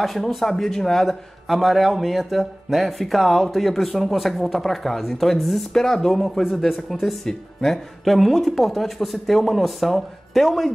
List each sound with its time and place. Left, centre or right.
0.0 s a man's voice: centre